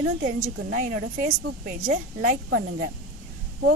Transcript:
மேலும் தெரிஞ்சுக்கணுன்னா என்னோட ஃபேஸ்புக் பேஜை லைக் பண்ணுங்கள்.